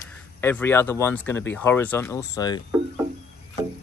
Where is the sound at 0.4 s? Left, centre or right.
Centre.